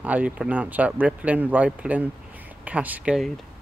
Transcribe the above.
How you pronounce that? Rippling, Rippling, Cascade.